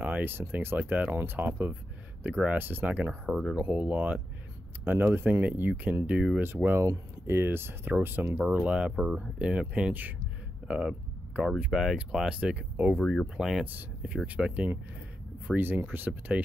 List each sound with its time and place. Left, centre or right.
0.0 s speech: right
3.3 s speech: centre
3.5 s speech: right
4.8 s speech: right
6.4 s speech: right
10.7 s speech: centre
12.4 s speech: centre
13.0 s speech: centre
13.4 s speech: centre
13.7 s speech: right